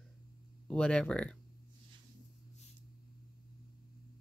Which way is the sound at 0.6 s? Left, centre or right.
Centre.